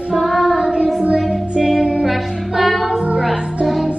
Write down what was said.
Fog has lifted. Brush the clouds, brush.